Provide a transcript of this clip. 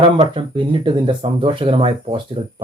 6-ാം വർഷം പിന്നിട്ടതിന്റെ സന്തോഷകരമായ പോസ്റ്റുകൾ.